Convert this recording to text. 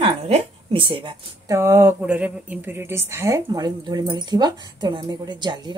ଆଣରେ ମିଶାଇବା। ତ ଗୁଡ଼ରେ ଇମ୍ପ୍ୟୁରିଟିସ୍ ଥାଏ, ମଳି ଧୂଳିମଳି ଥିବ, ତେଣୁ ଆମେ ଗୋଟେ ଜାଲି।